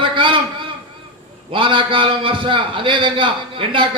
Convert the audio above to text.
కాలం వానాకాలం, వర్ష, అదేవిధంగా ఎండాకాలం.